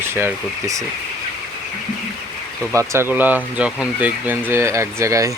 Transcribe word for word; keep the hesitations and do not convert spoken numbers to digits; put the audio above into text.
Share করতেছি। তো বাচ্চাগুলা যখন দেখবেন যে এক জায়গায়।